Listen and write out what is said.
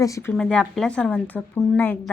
रेसिपीमध्ये आपल्या सर्वांचं पुन्हा एकदा.